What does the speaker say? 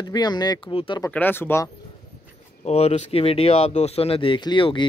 आज भी हमने एक कबूतर पकड़ा है सुबह और उसकी वीडियो आप दोस्तों ने देख ली होगी।